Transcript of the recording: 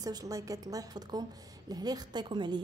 تنساوش اللايكات، الله يحفظكم، لهلا يخطيكم عليا.